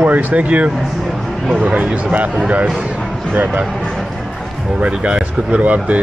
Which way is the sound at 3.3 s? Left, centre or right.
Right.